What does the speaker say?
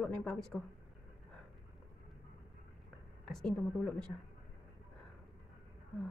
Na yung pawis ko. As in, tumutulo na siya.